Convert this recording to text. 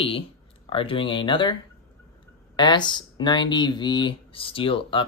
We are doing another S90V steel